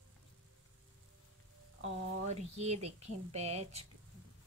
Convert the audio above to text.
और ये देखें बैच।